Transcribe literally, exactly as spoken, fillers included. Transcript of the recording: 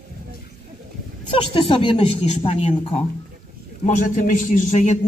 Cóż ty sobie myślisz, panienko? Może ty myślisz, że jednym